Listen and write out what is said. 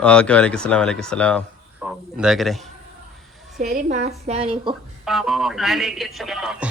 Okay, വലൈക്കും സലാം, വലൈക്കും സലാം. എന്താക്കരേ? ശരി മാ, അസ്സലാമു അലൈക്കും.